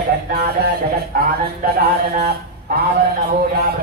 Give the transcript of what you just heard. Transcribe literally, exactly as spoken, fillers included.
జగన్నాథ జగత్ ఆనందకారణ ఆవరణ పూజా.